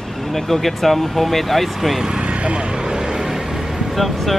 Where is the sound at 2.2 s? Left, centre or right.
Right; by 3.9 s centre.